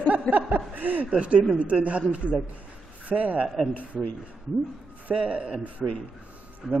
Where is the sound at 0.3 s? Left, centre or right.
Right.